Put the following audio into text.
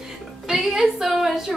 Thank you guys so much for